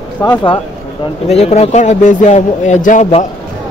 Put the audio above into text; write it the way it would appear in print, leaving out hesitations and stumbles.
Sasa venye kuna kona base ya Jaba.